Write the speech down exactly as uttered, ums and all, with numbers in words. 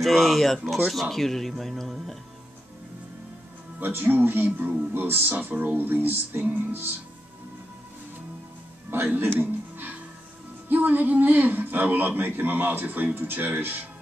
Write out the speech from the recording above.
They uh, persecuted him, I know that. But you, Hebrew, will suffer all these things by living. You will let him live. I will not make him a martyr for you to cherish.